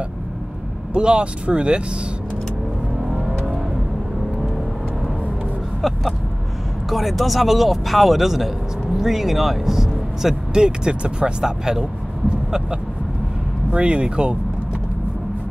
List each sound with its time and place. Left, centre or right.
0.9 s speech: right
5.8 s vehicle: centre
6.9 s speech: centre
10.5 s speech: centre
11.4 s speech: centre
13.7 s speech: right